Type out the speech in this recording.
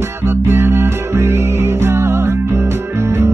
Never been any reason.